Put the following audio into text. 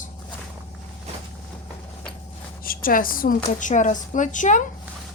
Ще сумка через плече.